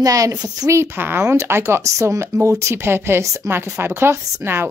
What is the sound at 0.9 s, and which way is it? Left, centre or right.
Speech, right.